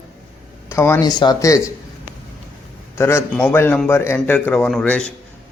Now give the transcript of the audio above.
થવાની સાથે જ તરત mobile number enter કરવાનું રહેશે.